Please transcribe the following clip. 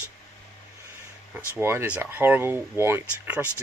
That's why there's that horrible white crusty